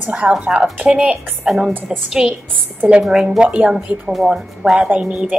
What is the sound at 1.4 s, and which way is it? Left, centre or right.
A woman's voice, centre.